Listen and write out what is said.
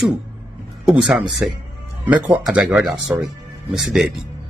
Two, wobusaa me sɛ mɛkɔ Ajagurajah asɔre, mese daabi.